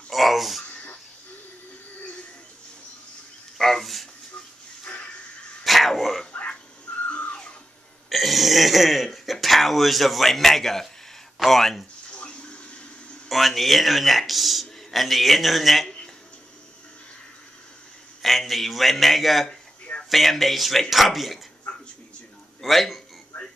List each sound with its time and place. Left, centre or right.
0.1 s a sound: centre
3.5 s a sound: centre
4.9 s a sound: left
5.6 s dog: centre
7.1 s music: left
8.1 s throat clearing: centre
11.3 s speech: centre
12.2 s water: centre
13.3 s a man's voice: centre
18.2 s a man's voice: centre
21.7 s a sound: left
22.6 s speech: centre
23.3 s music: left